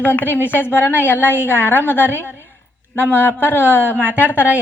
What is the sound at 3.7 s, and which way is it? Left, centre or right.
Speech, right.